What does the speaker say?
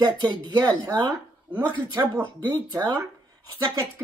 الداتاي ديالها وماكلتها بوحديتها حتى.